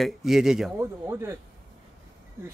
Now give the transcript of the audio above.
이해되죠? 5대.